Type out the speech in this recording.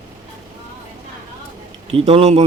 ဒီသုံးလုံးပေါင်း။